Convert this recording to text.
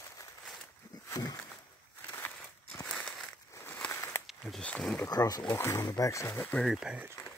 I just stumbled across it walking on the backside of that berry patch.